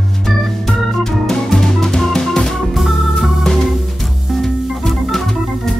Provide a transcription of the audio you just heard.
(no speech)